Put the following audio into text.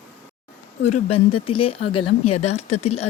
ഒരു ബന്ധത്തിലെ അകലം യഥാർത്ഥത്തിൽ.